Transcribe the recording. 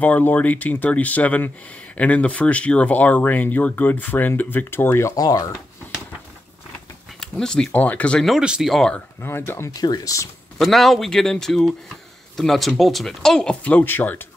Our Lord, 1837, and in the first year of our reign, your good friend Victoria R. What is the R? Because I noticed the R. Now I'm curious. But now we get into the nuts and bolts of it. Oh, a flow chart.